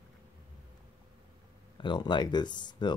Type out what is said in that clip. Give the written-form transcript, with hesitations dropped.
I don't like this little